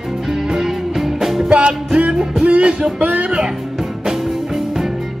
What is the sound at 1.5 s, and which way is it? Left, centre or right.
Music, right.